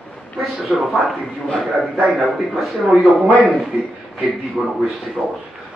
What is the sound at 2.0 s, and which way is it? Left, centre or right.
Speech, centre.